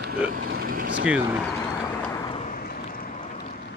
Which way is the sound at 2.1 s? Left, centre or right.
Left.